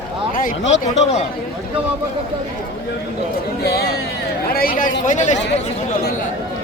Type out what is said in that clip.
ಅಣ್ಣ, ಈಗ ಫೈನಲ್ ಎಷ್ಟು?